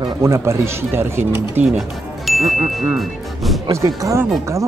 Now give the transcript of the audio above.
Una parrillita argentina. Es que cada bocado